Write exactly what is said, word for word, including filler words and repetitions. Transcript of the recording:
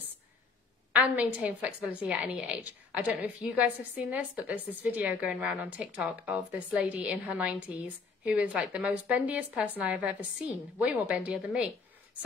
And maintain flexibility at any age. I don't know if you guys have seen this, but there's this video going around on TikTok of this lady in her nineties who is like the most bendiest person I have ever seen, way more bendier than me.